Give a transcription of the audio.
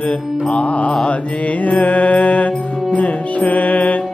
আজিয়ে নিশে।